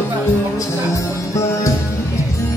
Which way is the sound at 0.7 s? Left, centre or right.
Left.